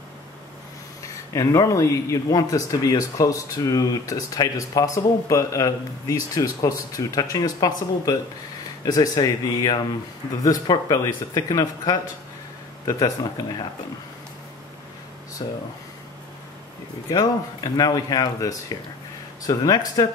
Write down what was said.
And normally you'd want this to be as close to as tight as possible, but these two as close to touching as possible. But as I say, this pork belly is a thick enough cut that that's not going to happen. So here we go, and now we have this here. So the next step